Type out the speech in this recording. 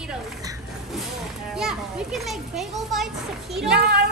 Yeah, we can make bagel bites, taquitos. No.